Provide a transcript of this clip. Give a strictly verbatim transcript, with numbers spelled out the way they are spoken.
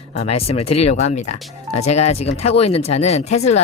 어, 말씀을 드리려고 합니다. 어, 제가 지금 타고 있는 차는 테슬라.